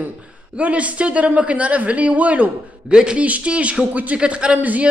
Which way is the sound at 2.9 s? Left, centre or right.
Centre.